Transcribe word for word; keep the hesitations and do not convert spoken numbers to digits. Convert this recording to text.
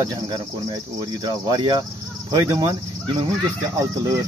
ژتجہن گرن کوٚر مےٚ اَتہِ اور یہِ درٛاو واریاہ فٲیدٕ منٛد یِمن وٕنکٮ۪س تہِ اَلہٕ تہٕ لٲر۔